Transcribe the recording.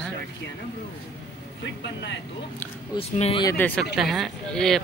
उसमें ये देख सकते हैं, ये।